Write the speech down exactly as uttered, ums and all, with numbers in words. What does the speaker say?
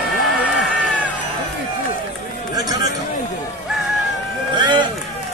Neka, neka. E,